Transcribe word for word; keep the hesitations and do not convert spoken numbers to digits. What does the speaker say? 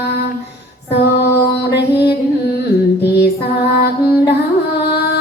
ทรงฤทธิ์ที่ศักดา